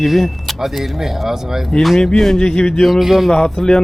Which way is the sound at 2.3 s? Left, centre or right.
Left.